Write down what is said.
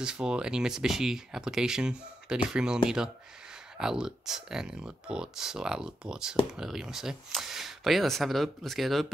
This is for any Mitsubishi application, 33mm outlet and inlet ports, or outlet ports, or whatever you want to say. But yeah, let's have it open. Let's get it open.